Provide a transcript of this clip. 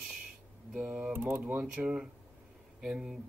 The mod launcher and